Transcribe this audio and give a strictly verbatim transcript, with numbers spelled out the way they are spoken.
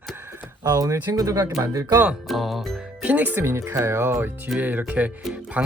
아, 오늘 친구들과 함께 만들 건 어, 피닉스 미니카예요. 뒤에 이렇게 방.